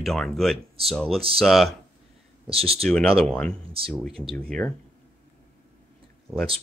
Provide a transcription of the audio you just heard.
Darn good. So let's just do another one. Let's see what we can do here. Let's